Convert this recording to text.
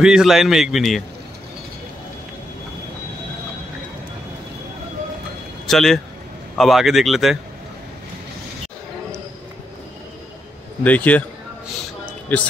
अभी इस लाइन में एक भी नहीं है। चलिए अब आगे देख लेते हैं। देखिए इस